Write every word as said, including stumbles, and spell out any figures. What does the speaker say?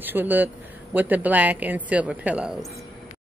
Would look with the black and silver pillows.